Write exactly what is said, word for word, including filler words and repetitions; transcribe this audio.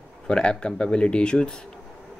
for app compatibility issues.